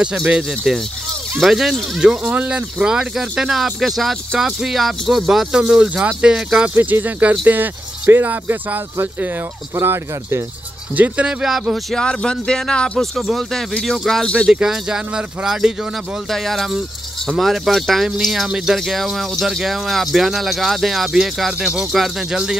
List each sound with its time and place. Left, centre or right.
0.7 s speech: centre
2.2 s speech: right
6.7 s speech: right
9.8 s speech: right
11.0 s speech: right
11.4 s speech: centre
11.9 s speech: centre
13.0 s speech: centre
14.5 s speech: centre
16.3 s speech: centre